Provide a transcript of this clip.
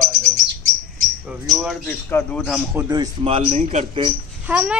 तो व्यूअर्स, इसका दूध हम खुद इस्तेमाल नहीं करते। हम।